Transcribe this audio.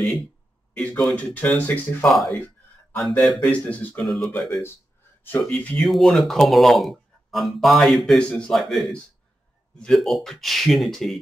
Is going to turn 65 and their business is going to look like this. So if you want to come along and buy a business like this, the opportunity